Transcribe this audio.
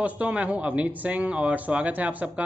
दोस्तों, मैं हूं अवनीत सिंह और स्वागत है आप सबका।